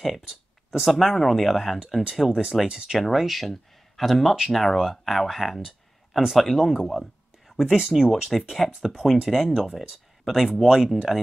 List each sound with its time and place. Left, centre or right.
0.7 s speech: centre
3.0 s speech: centre
4.7 s speech: centre
7.6 s speech: centre
7.9 s speech: centre